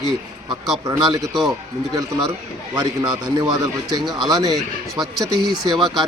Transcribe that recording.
పక్కా ప్రణాళికతో ముందుకెళ్తున్నారు. వారికి నా ధన్యవాదాలు ప్రత్యేకంగా. అలానే స్వచ్ఛత హీ సేవ.